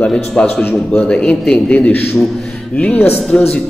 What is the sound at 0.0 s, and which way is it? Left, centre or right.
Speech, centre.